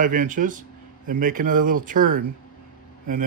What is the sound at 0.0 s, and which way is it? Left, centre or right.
Speech, right.